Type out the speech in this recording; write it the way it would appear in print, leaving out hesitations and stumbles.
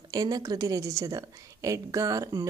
എന്ന കൃതി രചിച്ചത് എഡ്ഗാർ.